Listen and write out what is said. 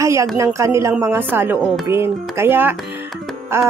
Ng kanilang mga saloobin. Kaya